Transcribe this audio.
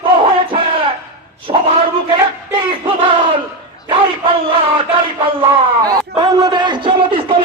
হয়েছে। সবার মুখে একটি স্লোগান, দাঁড়িপাল্লা, দাঁড়িপাল্লা। বাংলাদেশ জামায়াতে ইসলামী।